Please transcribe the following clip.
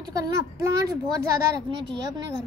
आजकल ना प्लांट्स बहुत ज़्यादा रखने चाहिए अपने घर।